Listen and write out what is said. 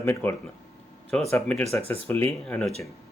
Submit కొడుతున్నా. So submitted successfully అని వచ్చింది.